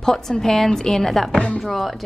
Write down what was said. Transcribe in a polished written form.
Pots and pans in that bottom drawer.